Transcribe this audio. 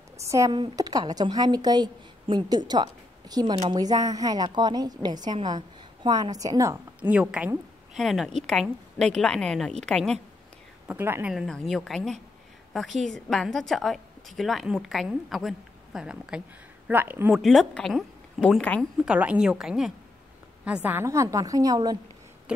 Xem tất cả là trồng 20 cây, mình tự chọn khi mà nó mới ra hai lá con ấy để xem là hoa nó sẽ nở nhiều cánh hay là nở ít cánh. Đây cái loại này là nở ít cánh này, và cái loại này là nở nhiều cánh này. Và khi bán ra chợ ấy, thì cái loại một cánh, à quên, không phải loại một cánh, loại một lớp cánh, bốn cánh với cả loại nhiều cánh này là giá nó hoàn toàn khác nhau luôn. Cái